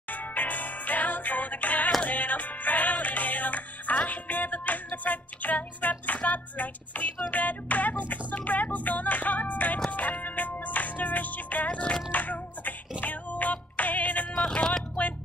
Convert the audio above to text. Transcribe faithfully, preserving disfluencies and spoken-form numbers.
Down for the count and I'm drowning in 'em. I had never been the type to try and grab the spotlight. We were at a rebel with some rebels on a hot night. Laughing at my sister as she's dazzling the room. And you walked in and my heart went.